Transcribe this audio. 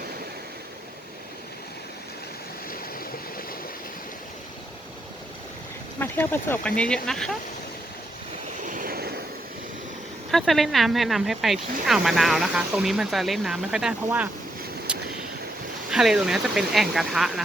มาเที่ยวประจวบกันเยอะๆนะคะ ถ้าจะเล่นน้ำแนะนำให้ไปที่อ่าวมะนาวนะคะ ตรงนี้มันจะเล่นน้ำไม่ค่อยได้เพราะว่า ทะเลตรงนี้จะเป็นแอ่งกระทะนะ